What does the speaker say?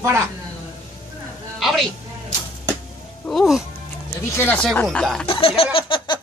Pará. Abrí. Te dije la segunda. Mirá.